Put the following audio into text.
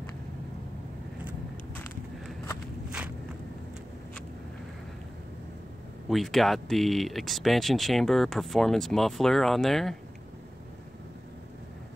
We've got the expansion chamber performance muffler on there.